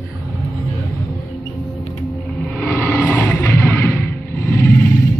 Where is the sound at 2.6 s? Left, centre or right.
Left.